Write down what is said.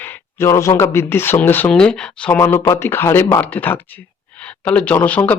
জনসংখ্যা বৃদ্ধির সঙ্গে সঙ্গে সমানুপাতিক হারে বাড়তে থাকছে। তাহলে জনসংখ্যা